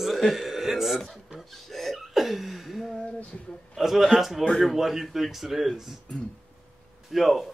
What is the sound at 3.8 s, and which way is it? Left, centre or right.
A man's voice, centre.